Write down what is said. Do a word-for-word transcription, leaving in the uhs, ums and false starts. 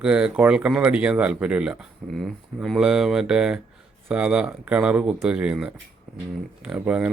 കുഴൽക്കിണർ അടിക്കാൻ താല്പര്യമില്ല. നമ്മൾ മറ്റേ സാധാ കിണർ കുത്തുക ചെയ്യുന്നത്. അപ്പോൾ അങ്ങനെ.